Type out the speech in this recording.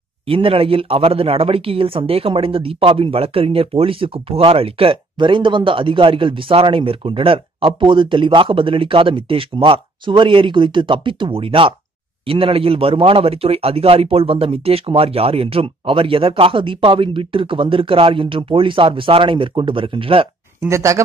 இந்த நிலையில் அவரது நடவடிக்கையில் சந்தேகமடைந்த தீபாவின் வழக்கறிஞர் போலீசுக்கு புகார் அளிக்க விரைந்து வந்த அதிகாரிகள் விசாரணை மேற்கொண்டனர். அப்போது தெளிவாக பதிலளிக்காத மித்தேஷ்குமார் சுவர் ஏறி குதித்து தப்பித்து ஓடினார். இந்த நிலையில் வருமான வரித்துறை அதிகாரி போல் வந்த மித்தேஷ்குமார் யார் என்றும் அவர் எதற்காக தீபாவின் வீட்டிற்கு வந்திருக்கிறார் என்றும் போலீசார் விசாரணை மேற்கொண்டு வருகின்றனர். இந்த தகவல்.